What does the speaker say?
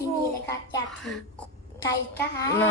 มีแล้วก็อยากถีบไก่กา